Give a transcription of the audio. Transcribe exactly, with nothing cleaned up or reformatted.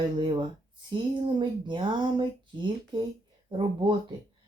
Дбайлива, цілими днями тільки й роботи.